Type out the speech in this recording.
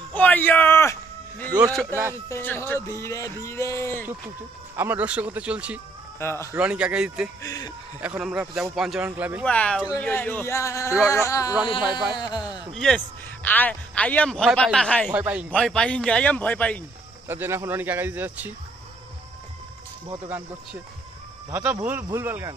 Road show না, ধীরে ধীরে। চুপ চুপ চুপ। আমরা রোড শো করতে চলছি রনি কাকা দিতে। এখন আমরা যাবো পঞ্চানন ক্লাবে। রনি ভয় পায়। Yes, I am ভয় পাতা হয়। ভয় পাই। ভয় পাইং, I am ভয় পাইং। তার জন্য এখন রনি কাকা দিতে যাচ্ছি। ভত গান করছে। ভত ভুল ভুল বল গান।